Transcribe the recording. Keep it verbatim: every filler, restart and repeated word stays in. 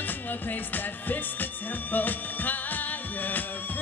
To a pace that fits the tempo. Higher.